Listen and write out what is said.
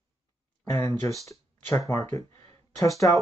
and just check mark it. Test out